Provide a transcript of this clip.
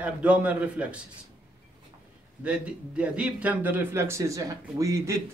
Abdomen reflexes. The deep tendon reflexes we did.